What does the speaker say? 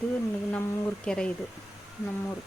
ಇದು ನಮ್ಮೂರ ಕೆರೆ, ಇದು ನಮ್ಮೂರು.